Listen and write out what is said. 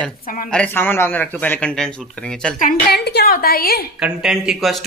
सामान। अरे सामान बाद में रखो, पहले कंटेंट शूट करेंगे। चल। कंटेंट क्या होता है ये? Content equals.